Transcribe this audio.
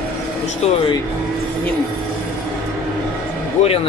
Ну что, ним горя.